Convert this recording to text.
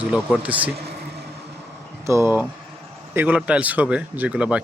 করতেছি। তো এগুলো টাইলস হবে যেগুলো বাকি।